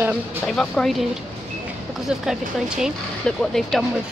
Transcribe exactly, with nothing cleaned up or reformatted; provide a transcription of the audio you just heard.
Um, they've upgraded because of COVID nineteen. Look what they've done with.